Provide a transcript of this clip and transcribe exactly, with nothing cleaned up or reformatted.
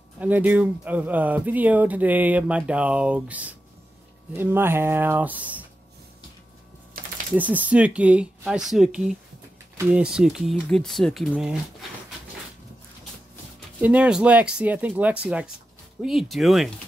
I'm gonna do a, a video today of my dogs in my house. This is Suki. Hi, Suki. Yeah, Suki, you good Suki, man. And there's Lexi. I think Lexi likes... What are you doing?